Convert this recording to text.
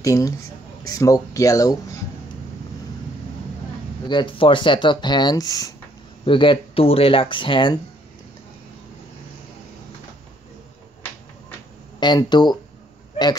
Smoke yellow. We get 4 set of hands. We get 2 relaxed hand and 2